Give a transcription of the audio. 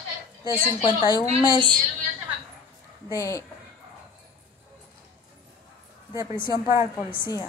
De 51 meses de prisión para el policía.